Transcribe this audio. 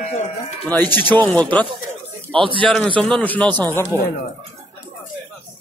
Мына ичи чоң болуп турат. 6,5 миң сомдон ушуну алсаңыздар болот.